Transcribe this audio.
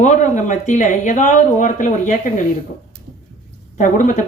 ஓடுறவங்க மத்தியில் ஏதாவது ஒரு ஓரத்தில் ஒரு ஏக்கங்கள் இருக்கும். தன் குடும்பத்தை.